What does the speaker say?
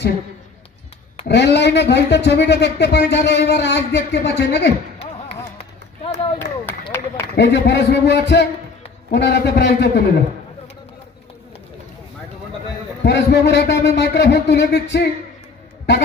Rail লাইনে ঘন্টার ছবিটা দেখতে পাই যারা, এবার আজ দেখতে পাচ্ছে নাকি? এই যে পরেশবাবু আছে, ওনার হাতে প্রাইজটা তুলে দাও। পরেশবাবুর হাতে আমি মাইক্রোফোন তুলে দিচ্ছি।